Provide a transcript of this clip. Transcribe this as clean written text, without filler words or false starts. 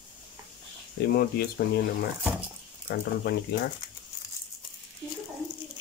Remote use பண்ணி நம்ம control பண்ணிக்கலாம்.